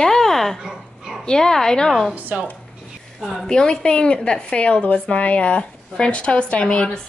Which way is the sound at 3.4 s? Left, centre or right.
Centre.